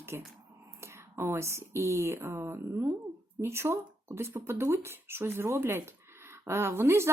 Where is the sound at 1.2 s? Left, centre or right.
Right.